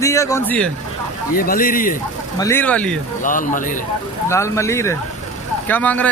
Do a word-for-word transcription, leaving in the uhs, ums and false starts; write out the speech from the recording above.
है कौन सी है? ये मलीरी है। मलीर वाली है, लाल मलीर है। लाल मलीर है। क्या मांग रहे?